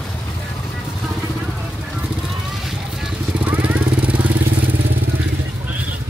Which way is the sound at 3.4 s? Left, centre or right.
Centre.